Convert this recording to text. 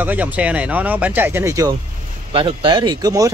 Cái dòng xe này nó bán chạy trên thị trường. Và thực tế thì cứ mỗi